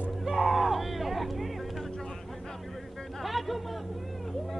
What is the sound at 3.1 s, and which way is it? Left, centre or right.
Music, centre.